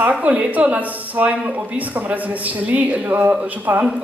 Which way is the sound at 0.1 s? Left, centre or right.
Right.